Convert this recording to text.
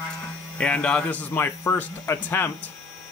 And this is my first attempt.